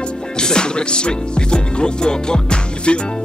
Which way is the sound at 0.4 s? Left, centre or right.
Left.